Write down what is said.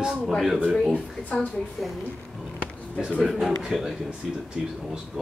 Probably a very old. It sounds very phlegmy. This is a very old cat. I can see the teeth almost gone.